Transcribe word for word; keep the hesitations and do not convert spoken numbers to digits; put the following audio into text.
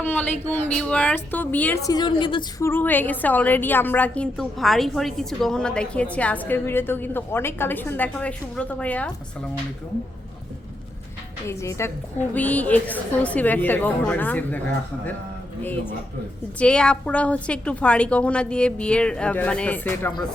আসসালামু আলাইকুম ভিউয়ার্স। তো বিয়ের সিজন কিন্তু শুরু হয়ে গেছে অলরেডি। আমরা কিন্তু ভারী ভারী কিছু গহনা দেখিয়েছি, আজকের ভিডিওতেও কিন্তু অনেক কালেকশন দেখাবে সুব্রত ভাইয়া। আসসালামু আলাইকুম। এই যে এটা খুবই এক্সক্লুসিভ একটা গহনা। সেট দেখায় আপনাদের। এই যে যে আপুরা হচ্ছে একটু ভারী গহনা দিয়ে বিয়ের আহ, মানে সেট আমরা।